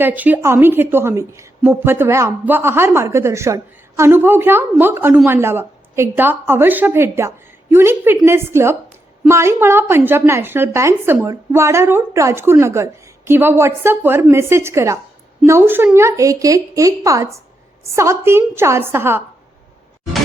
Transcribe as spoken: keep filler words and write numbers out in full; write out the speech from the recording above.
आरोग्याची आम्ही घेतो हमी. मोफत व्यायाम व आहार मार्गदर्शन. अनुभव घ्या, मग अनुमान लावा. एकदा अवश्य भेट द्या. Unique fitness club, Malimala, Punjab national bank समोर, वाडा रोड, राजगुरुनगर किंवा व्हॉट्सअपवर मेसेज करा नऊ शून्य एक एक एक पाच सात तीन चार सहा.